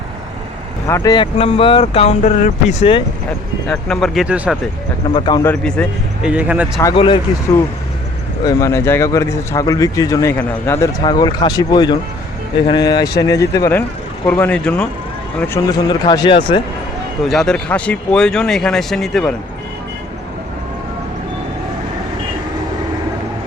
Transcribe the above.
হাটে 1 নম্বর কাউন্টারের পিছে, এক নম্বর গেটের সাথে 1 নম্বর কাউন্টারের পিছে এই যে এখানে ছাগলের কিছু মানে জায়গা করে দিয়েছে ছাগল বিক্রির জন্য। এখানে যাদের ছাগল খাসি প্রয়োজন এখানে এসে নিয়ে যেতে পারেন কোরবানির জন্য। অনেক সুন্দর সুন্দর খাসি আছে, তো যাদের খাসি প্রয়োজন এখানে এসে নিতে পারেন।